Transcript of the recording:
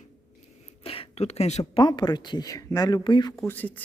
Тут, конечно, папоротей на любой вкус и.